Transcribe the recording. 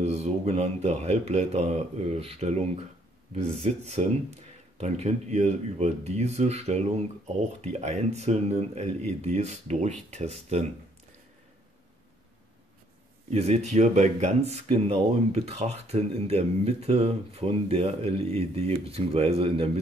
Sogenannte Halbleiterstellung besitzen, dann könnt ihr über diese Stellung auch die einzelnen LEDs durchtesten. Ihr seht hier bei ganz genauem Betrachten in der Mitte von der LED bzw. in der Mitte